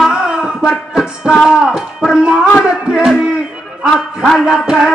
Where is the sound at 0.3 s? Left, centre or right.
Centre.